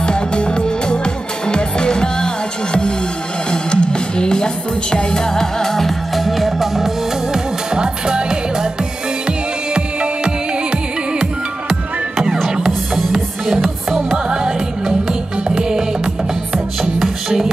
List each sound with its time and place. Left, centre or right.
0.0 s music: left; by 6.9 s centre
7.7 s music: centre
9.8 s music: right
12.4 s music: centre
17.0 s music: centre